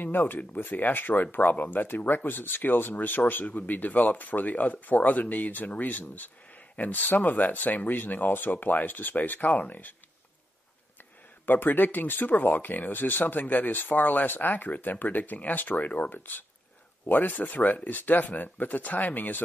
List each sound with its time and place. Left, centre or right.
0.0 s speech: left
11.4 s speech: left